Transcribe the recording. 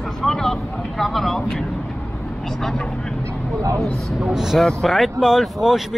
So ein Breitmaulfrosch.